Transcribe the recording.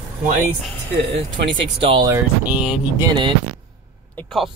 $26, and he didn't. It cost.